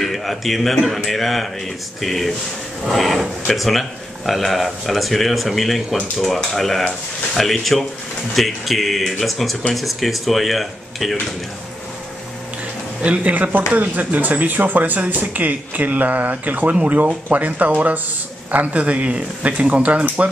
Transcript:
Atiendan de manera personal a la señora y a la familia en cuanto al hecho de que las consecuencias que esto haya originado. El reporte del servicio forense dice que el joven murió 40 horas antes de que encontraran el cuerpo.